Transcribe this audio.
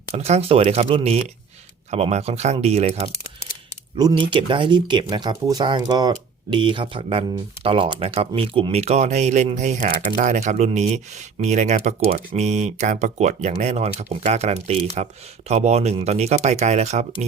ค่อนข้างสวยเลยครับรุ่นนี้ ทำออกมาค่อนข้างดีเลยครับ รุ่นนี้เก็บได้รีบเก็บนะครับ ผู้สร้างก็ดีครับผลักดันตลอดนะครับ มีกลุ่มมีก้อนให้เล่นให้หากันได้นะครับ รุ่นนี้มีรายงานประกวดมีการประกวดอย่างแน่นอนครับ ผมกล้าการันตีครับทบ1ตอนนี้ก็ไปไกลแล้วครับนี่